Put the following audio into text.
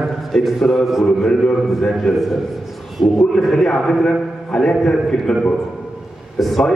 Extraglomerular mesangial cells. وكل خليه على فكرة عليها ثلاث كلمات برضه. ال site.